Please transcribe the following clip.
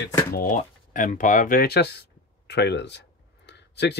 It's more Empire VHS trailers. 60